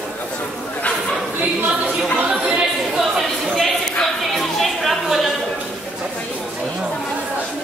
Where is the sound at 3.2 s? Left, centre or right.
Centre.